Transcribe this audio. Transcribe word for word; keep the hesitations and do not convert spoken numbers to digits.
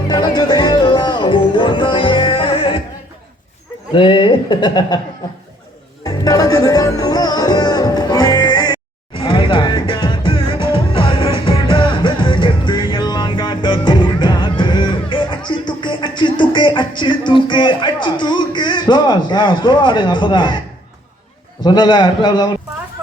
நினைச்சது எல்லாம் ஒவ்வொன்னா ஏன் டேய். நடக்குது கண்ணால. அவ்வளவுதான். எல்லாம் காட்டக்கூடாது. அச்சு தூக்கு, அச்சு தூக்கு, அச்சு தூக்கு, அச்சு தூக்கு. ஸ்லோவா, ஆ, ஸ்லோவா ஆடுங்க. அப்பதான் சொன்னல. அடுத்த.